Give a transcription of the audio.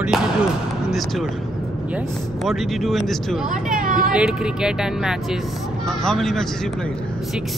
What did you do in this tour? Yes. What did you do in this tour? We played cricket and matches. How many matches you played? 6.